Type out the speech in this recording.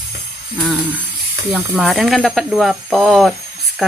Nah, yang kemarin kan dapat 2 pot.